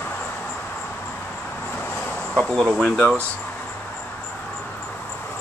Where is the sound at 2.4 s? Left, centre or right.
Centre.